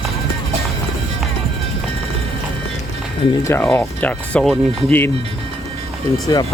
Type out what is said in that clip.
อันนี้จะออกจากโซนยีน เป็นเสื้อผ้า